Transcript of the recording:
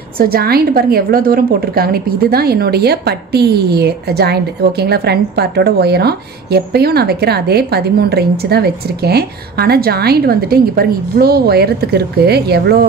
So joint பாருங்கள் எவ்வளோ தூரம் போட்டிருக்காங்கன்னு. இப்போ இதுதான் என்னுடைய பட்டி ஜாயிண்ட், ஓகேங்களா? ஃப்ரண்ட் பார்ட்டோட உயரம் எப்பயும் நான் வைக்கிற அதே 13.5 இன்ச்சு தான் வச்சுருக்கேன். ஆனால் ஜாயிண்ட் வந்துட்டு இங்கே பாருங்கள் இவ்வளோ உயரத்துக்கு இருக்குது. எவ்வளோ